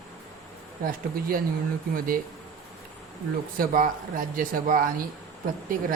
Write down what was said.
राष्ट्रपतीच्या निवडणुकीमध्ये लोकसभा, राज्यसभा आणि प्रत्येक.